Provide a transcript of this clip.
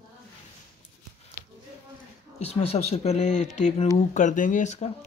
इसमें सबसे पहले टेप रिमूव कर देंगे इसका।